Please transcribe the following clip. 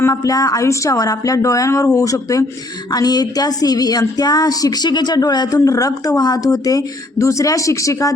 आपल्या आयुष्यावर, आपल्या डोळ्यांवर होऊ शकतोय. आणि त्या शिक्षिकेच्या डोळ्यातून रक्त वाहत होते. दुसऱ्या शिक्षिका.